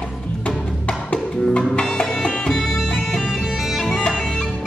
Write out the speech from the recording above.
(no speech)